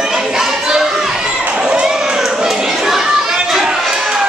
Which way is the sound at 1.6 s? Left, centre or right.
Centre.